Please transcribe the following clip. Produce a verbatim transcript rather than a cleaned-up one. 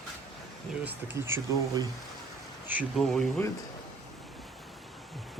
І ось такий чудовий, чудовий вид.